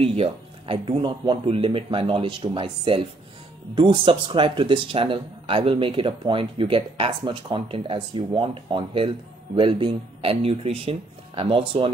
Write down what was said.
Year. I do not want to limit my knowledge to myself. Do subscribe to this channel. I will make it a point you get as much content as you want on health, well-being and nutrition. I'm also on